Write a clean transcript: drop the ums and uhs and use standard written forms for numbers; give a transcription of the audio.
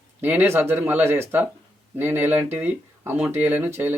నేనే సర్జరీ మళ్ళీ చేస్తా. నేను ఎలాంటిది అమౌంట్ ఇవ్వలేను, చేయలేను.